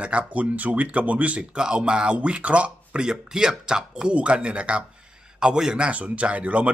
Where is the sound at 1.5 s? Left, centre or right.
Right.